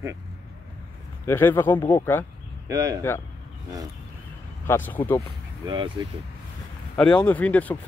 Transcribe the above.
Je geeft haar gewoon brok, hè? Ja. Ja. Gaat ze goed op. Ja, zeker. Ja, die andere vriend heeft ze op.